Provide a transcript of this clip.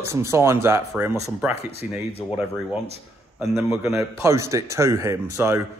Some signs out for him or some brackets he needs or whatever he wants, and then we're going to post it to him. So